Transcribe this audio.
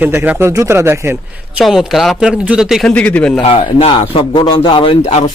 দেখেন আপনার জুতাটা দেখেন চমৎকার। আর আপনারা কিন্তু জুতা তো এখান থেকে দিবেন না? না, সব গোডাউন আরো।